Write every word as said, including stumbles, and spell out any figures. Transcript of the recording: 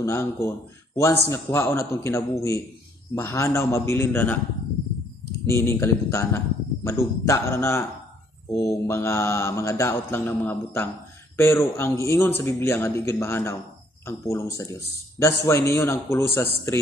Naangkon, once nga kuhaon atong kinabuhi, mahanaw, mabilin ra na niining kalibutana, madugta ra na o mga mga daot lang ng mga butang. Pero ang giingon sa Biblia nga di gyud mahanaw ang pulong sa Dios. That's why niyon ang Colosas three.